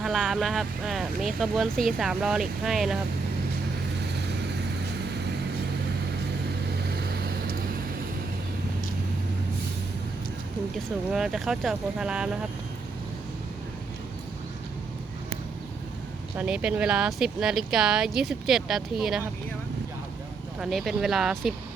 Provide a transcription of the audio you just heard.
ธารามนะครับ มีขบวน 43 รอหลีกให้นะครับ 1.0เราจะเข้าจอดโพธารามนะครับ ตอนนี้เป็นเวลา 10:27 นาทีนะครับ ตอนนี้เป็นเวลา 10